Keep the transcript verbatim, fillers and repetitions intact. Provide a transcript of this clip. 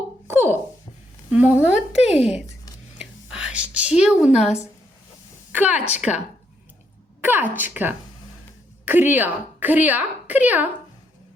ко. Молодець. А ще у нас качка. Качка. Кря, кря, кря.